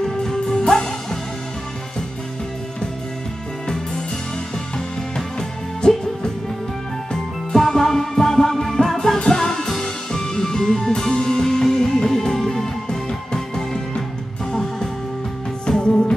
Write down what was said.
빠밤 빠밤 빠밤.